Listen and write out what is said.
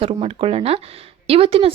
Serve ಮಾಡ್ಕೊಳ್ಳೋಣ. ಇವತ್ತಿನ.